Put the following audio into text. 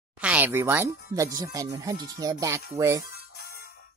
Hi everyone, Fan 100 here, back with